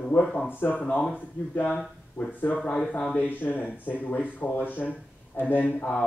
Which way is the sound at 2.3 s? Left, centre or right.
Left.